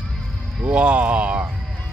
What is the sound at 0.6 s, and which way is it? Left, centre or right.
Music, centre.